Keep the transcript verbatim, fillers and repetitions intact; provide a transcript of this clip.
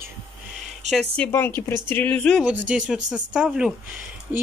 Сейчас все банки простерилизую, вот здесь вот составлю.